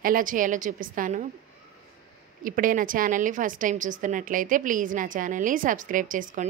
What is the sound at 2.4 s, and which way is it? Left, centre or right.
A woman's voice, right.